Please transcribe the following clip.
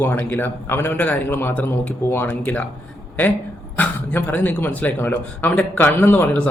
പോവുകയാണെങ്കിൽ, അവനവന്റെ കാര്യങ്ങൾ മാത്രം നോക്കി പോവുകയാണെങ്കിൽ, ഞാൻ പറഞ്ഞത് നിങ്ങൾക്ക് മനസ്സിലാക്കണമല്ലോ. അവന്റെ കണ്ണെന്ന് പറഞ്ഞൊരു.